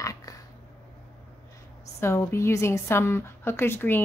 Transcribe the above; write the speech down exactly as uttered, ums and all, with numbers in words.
So we'll be using some Hooker's Green.